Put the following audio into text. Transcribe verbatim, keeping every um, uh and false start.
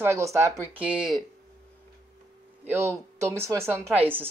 Vai gostar, porque eu tô me esforçando pra isso.